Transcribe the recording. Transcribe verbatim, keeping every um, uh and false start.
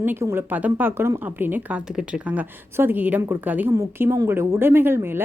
இன்னைக்கு உங்களை பதம் பார்க்கணும் அப்படின்னு காத்துக்கிட்டு இருக்காங்க. ஸோ அதுக்கு இடம் கொடுக்காதீங்க. முக்கியமாக உங்களுடைய உடைமைகள் மேலே.